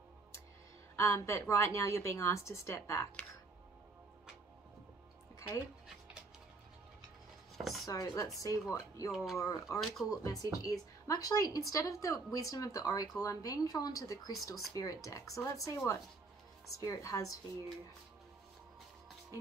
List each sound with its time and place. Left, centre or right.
0.9 s a woman's voice: left
7.5 s chopping: centre
7.8 s a woman's voice: left
8.4 s a woman's voice: left
9.1 s speech: centre
9.4 s a woman's voice: left